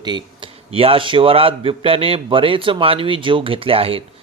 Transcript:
या शिवारात बिबट्याने बरेच मानवी जीव घेतले आहेत.